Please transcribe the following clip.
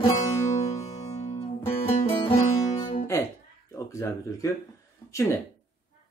Evet. Çok güzel bir türkü. Şimdi.